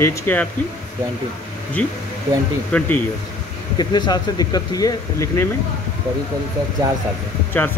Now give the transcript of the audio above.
As क्या है आपकी? 20। जी? 20। 20 ईयर्स। कितने साल से दिक्कत थी ये लिखने में? करीब करीब सर 4 साल से। 4 साल।